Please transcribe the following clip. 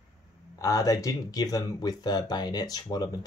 They didn't give them with bayonets from what I've been